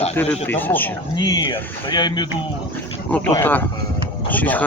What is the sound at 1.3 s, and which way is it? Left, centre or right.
Speech, centre.